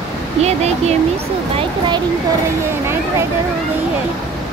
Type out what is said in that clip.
ये देखिए Meesho bike riding कर रही है, नाइट राइडर हो गई है।